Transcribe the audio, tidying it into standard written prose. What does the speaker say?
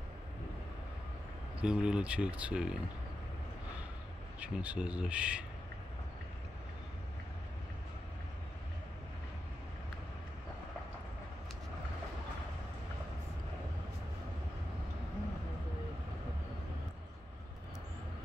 გემრიელად შეექცევიან ჩვენს ეზოში.